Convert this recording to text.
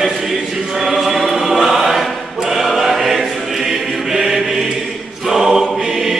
Treat you right. Well, I hate to leave you, baby. Don't mean.